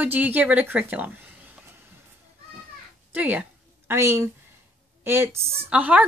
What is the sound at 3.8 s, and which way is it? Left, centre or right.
Speech, right.